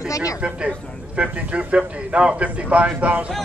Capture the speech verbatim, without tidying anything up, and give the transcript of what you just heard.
Right here. fifty, fifty-two fifty, now fifty-five thousand.